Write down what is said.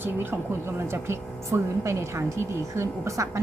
ชีวิตของคุณกำลังจะพลิกฟื้นไปในทางที่ดีขึ้น อุปสรรคปัญ